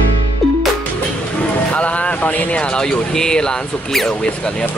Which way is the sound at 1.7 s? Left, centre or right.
Left.